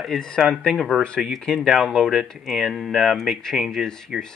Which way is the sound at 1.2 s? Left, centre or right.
Centre.